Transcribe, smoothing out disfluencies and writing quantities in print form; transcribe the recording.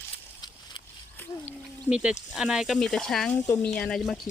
มีแต่อะไรก็มีแต่ช้างตัวเมียนะจะมาขี่